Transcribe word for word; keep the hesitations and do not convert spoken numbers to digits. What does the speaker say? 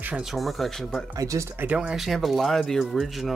Transformer collection, but I just, I don't actually have a lot of the original.